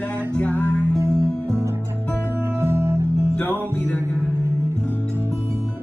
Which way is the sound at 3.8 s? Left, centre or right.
Left.